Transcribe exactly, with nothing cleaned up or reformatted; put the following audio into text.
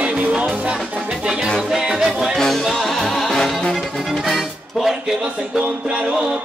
Mi boca, vete ya no te devuelvas, porque vas a encontrar otro.